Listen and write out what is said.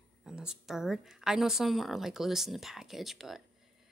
And this bird. I know some are like loose in the package, but.